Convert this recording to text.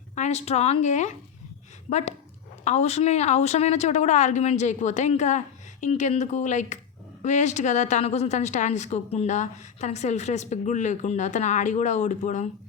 ఆయన స్ట్రాంగే, బట్ అవసరమైన చోట కూడా ఆర్గ్యుమెంట్ చేయకపోతే ఇంకెందుకు, లైక్ వేస్ట్ కదా. తన కోసం తను స్టాండ్ తీసుకోకుండా, తనకు సెల్ఫ్ రెస్పెక్ట్ కూడా లేకుండా, తను ఆడి కూడా ఓడిపోవడం.